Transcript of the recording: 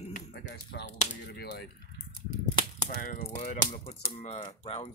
That guy's probably gonna be like, finding the wood. I'm gonna put some rounds.